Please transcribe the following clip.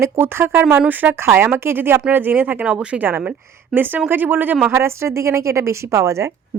কোথাকার মানুষরা খায় আমাকে যদি আপনারা জেনে থাকেন অবশ্যই জানাবেন। মিস্টার মুখার্জি বললো যে মহারাষ্ট্রের দিকে নাকি এটা বেশি পাওয়া যায়।